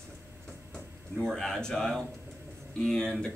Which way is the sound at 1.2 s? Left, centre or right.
Centre.